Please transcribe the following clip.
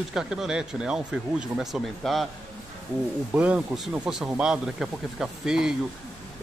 Prejudicar a caminhonete, né? Há um ferrugem, começa a aumentar, o banco, se não fosse arrumado, daqui a pouco ia ficar feio.